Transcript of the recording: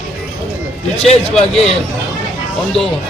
ವಿಶೇಷವಾಗಿ ಒಂದು.